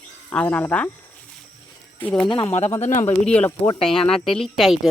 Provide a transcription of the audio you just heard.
அதனால தான் இது வந்து நான் மொத நம்ம வீடியோவில் போட்டேன். ஆனால் டெலிட் ஆகிட்டு.